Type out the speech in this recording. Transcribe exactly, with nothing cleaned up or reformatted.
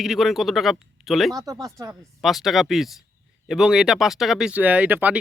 বিক্রি করেন কত টাকা চলে? মাত্র পাঁচ টাকা পিস। পাঁচ টাকা পিস। এবং এটা পাঁচ টাকা পিস, এটা পাটি।